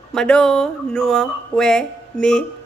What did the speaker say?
Mado nuo we ni.